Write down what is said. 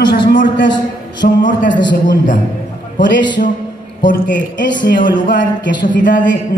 Nosas mortas son mortas de segunda. Por eso, porque ese é o lugar que a sociedade.